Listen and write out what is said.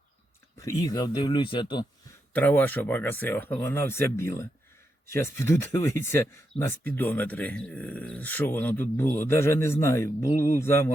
Приїхав, дивлюся, то трава, що покосив, вона вся біла. Зараз піду дивитися на спідометри, що воно тут було. Даже не знаю, було заморозки.